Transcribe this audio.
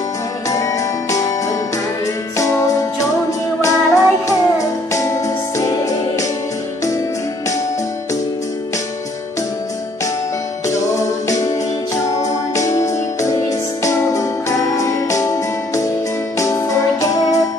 When I told Johnny what I had to say. Johnny, Johnny, please don't cry. Don't forget.